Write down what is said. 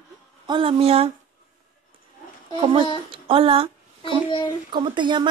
Hola, Mía. ¿Cómo, hola. ¿Cómo te llamas?